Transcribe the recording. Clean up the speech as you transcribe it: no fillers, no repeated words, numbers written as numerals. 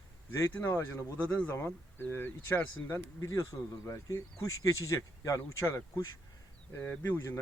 Zeytin ağacını budadığın zaman içerisinden biliyorsunuzdur belki kuş geçecek. Yani uçarak kuş bir ucundan.